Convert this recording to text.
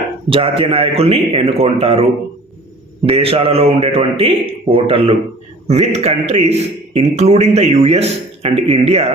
జాతీయ నాయకుల్ని ఎన్నుకుంటారు దేశాలలో ఉండేటువంటి ఓటర్లు. With countries including the US and India.